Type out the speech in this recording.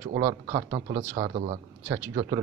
Ki, onlar kartdan pulu çıxardırlar, çəki götürürlər.